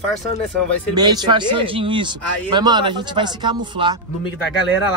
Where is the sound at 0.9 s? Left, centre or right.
Centre.